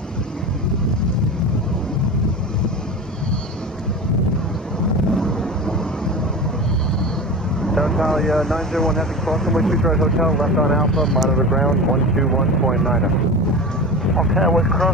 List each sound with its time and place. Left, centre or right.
5.1 s vehicle: centre
7.6 s speech: centre
14.1 s speech: centre